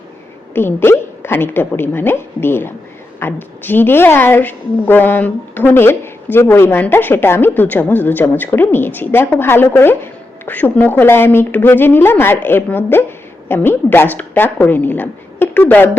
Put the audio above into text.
তিনটেই খানিকটা পরিমাণে দিয়ে এলাম। আর জিরে আর ধনের যে পরিমাণটা সেটা আমি 2 চামচ 2 চামচ করে নিয়েছি। দেখো ভালো করে শুকনো খোলায় আমি একটু ভেজে নিলাম, আর এর মধ্যে আমি ডাস্টটা করে নিলাম। একটু দর।